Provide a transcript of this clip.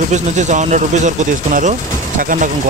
Rupees నుంచి 700 rupees వరకు తీసుకున్నారు సెకండ్ రకం.